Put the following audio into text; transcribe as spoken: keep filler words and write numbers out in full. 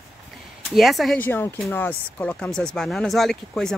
E essa região que nós colocamos as bananas, olha que coisa